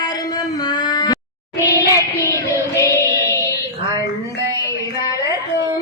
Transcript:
அம்மா. விளக்கிதுவே. அன்பை வளர்க்கும்.